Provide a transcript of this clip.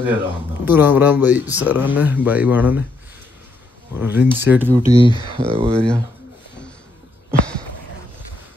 तो राम राम भाई सारा ने, भाई बाणा ने। और रिंद सेठ भी उठी गई वो एरिया।